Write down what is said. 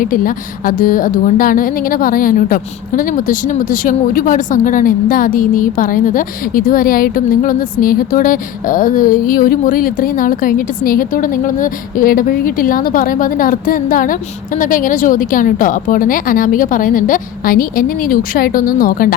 ില്ല, അതുകൊണ്ടാണ് എന്നിങ്ങനെ പറയാൻ കേട്ടോ. ഉടനെ മുത്തശ്ശനും മുത്തശ്ശിയും അങ്ങ് ഒരുപാട് സങ്കടമാണ്. എന്താ ആദി നീ പറയുന്നത്? ഇതുവരെയായിട്ടും നിങ്ങളൊന്ന് സ്നേഹത്തോടെ ഈ ഒരു മുറിയിൽ ഇത്രയും നാൾ കഴിഞ്ഞിട്ട് സ്നേഹത്തോടെ നിങ്ങളൊന്ന് ഇടപഴകിയിട്ടില്ല എന്ന് പറയുമ്പോൾ അതിന്റെ അർത്ഥം എന്താണ് എന്നൊക്കെ ഇങ്ങനെ ചോദിക്കാണ് കേട്ടോ. അപ്പോൾ ഉടനെ അനാമിക പറയുന്നുണ്ട്, അനി എന്നെ നീ രൂക്ഷമായിട്ടൊന്നും നോക്കണ്ട.